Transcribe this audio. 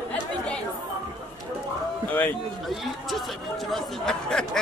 Evidence. Ayi, kyɛ sɛ megyina sɛ.